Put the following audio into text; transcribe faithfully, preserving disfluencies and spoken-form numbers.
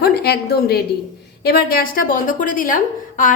এখন একদম রেডি। এবার গ্যাসটা বন্ধ করে দিলাম। আর